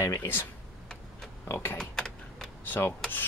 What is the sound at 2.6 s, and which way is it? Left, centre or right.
Rub, left.